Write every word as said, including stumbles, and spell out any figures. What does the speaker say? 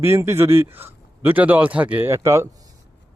BNP যদি দুইটা দল থাকে, একটা।